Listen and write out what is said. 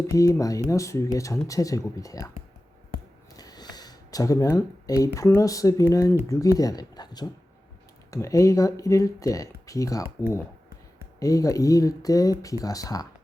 B 마이너스 6의 전체 제곱이 돼요. 자, 그러면 a 플러스 b는 6이 돼야 됩니다. 그죠? 그러면 a가 1일 때 b가 5, a가 2일 때 b가 4.